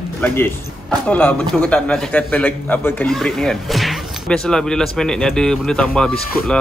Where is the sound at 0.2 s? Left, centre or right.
Centre.